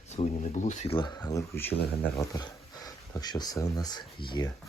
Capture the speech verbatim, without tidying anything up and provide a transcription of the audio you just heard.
Сьогодні не було світла, але включили генератор. Так що все у нас є.